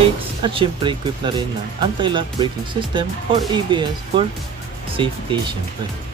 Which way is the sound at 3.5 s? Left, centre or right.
Centre.